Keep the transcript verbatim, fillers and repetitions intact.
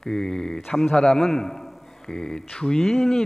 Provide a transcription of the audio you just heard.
그 참사람은 그 주인이.